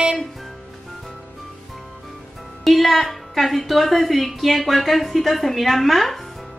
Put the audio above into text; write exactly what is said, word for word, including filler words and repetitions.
Y la casi tú vas a decidir quién, cuál casita se mira más.